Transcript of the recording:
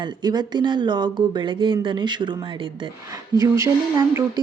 ಇವತ್ತಿನ ಲಾಗು ಬೆಳಗ್ಗೆಯಿಂದನೇ ಶುರು ಮಾಡಿದ್ದೆ. ಯೂಶಲಿ ನಾನು ರೂಟೀನ್.